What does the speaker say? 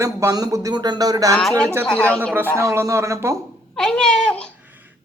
വന്ന് ബുദ്ധിമുട്ടുണ്ട, ഒരു ഡാൻസ് കളിച്ചാൽ തീരാവുന്ന പ്രശ്നമുള്ളെന്ന് പറഞ്ഞപ്പോ. അയ്യേ.